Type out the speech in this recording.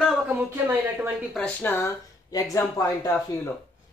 ఒక ముఖ్యమైనటువంటి ప్రశ్న exam point of వ్యూలో.